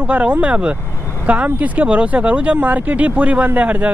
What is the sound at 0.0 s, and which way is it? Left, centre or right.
Speech, right.